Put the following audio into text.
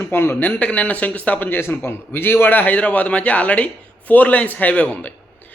పనులు, నిన్నటికి నిన్న శంకుస్థాపన చేసిన పనులు. విజయవాడ హైదరాబాద్ మధ్య already 4 lines highway ఉంది.